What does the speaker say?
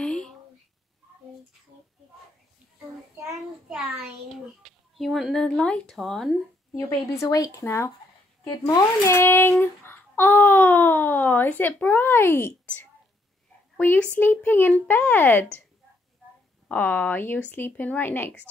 You want the light on? Your baby's awake now. Good morning. Oh, is it bright? Were you sleeping in bed? Oh, you were sleeping right next